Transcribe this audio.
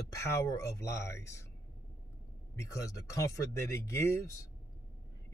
The power of lies, because the comfort that it gives.